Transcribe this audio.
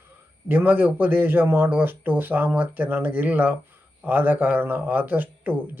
ನಿಮಗೆ ಉಪದೇಶ ಮಾಡುವಷ್ಟು ಸಾಮರ್ಥ್ಯ ನನಗಿಲ್ಲ. ಆದ ಕಾರಣ ಆದಷ್ಟು.